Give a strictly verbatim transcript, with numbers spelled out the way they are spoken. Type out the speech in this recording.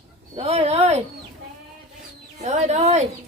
โดยโดย โดยโดย.